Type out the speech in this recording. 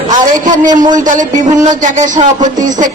আর এখানে মূল দলের বিভিন্ন জায়গায় সভাপতি,